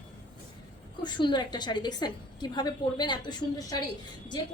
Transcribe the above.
খুব সুন্দর একটা শাড়ি, দেখছেন কিভাবে পরবেন, এত সুন্দর শাড়ি যে।